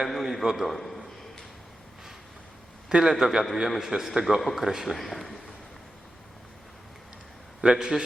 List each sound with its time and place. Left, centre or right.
0.0 s a man's voice: centre
0.4 s a sound: centre
2.9 s a man's voice: centre
4.9 s a man's voice: centre
7.6 s a man's voice: centre